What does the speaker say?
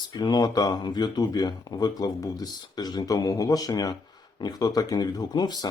Спільнота в Ютубі виклав був десь тиждень тому оголошення, ніхто так і не відгукнувся.